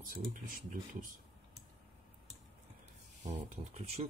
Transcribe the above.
Выключить Bluetooth. Вот, он включил.